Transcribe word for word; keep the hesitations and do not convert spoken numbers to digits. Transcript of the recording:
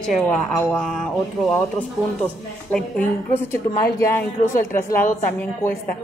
O a, o a, otro, a otros puntos. La, incluso Chetumal ya, incluso el traslado también cuesta.